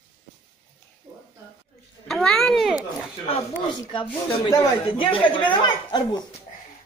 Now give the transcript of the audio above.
Вот так. Арбузик, арбузик. Давайте. Девушка, тебе давать арбуз?